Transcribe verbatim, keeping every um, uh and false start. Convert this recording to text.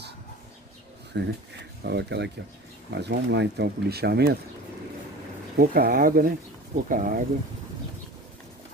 Olha aquela aqui, ó. Mas vamos lá então pro lixamento. Pouca água, né? Pouca água.